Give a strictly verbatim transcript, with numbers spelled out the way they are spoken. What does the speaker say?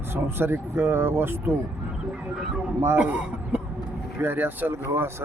संसारिक अ, वस्तू, माल, ज्वारी असेल, गहू असेल.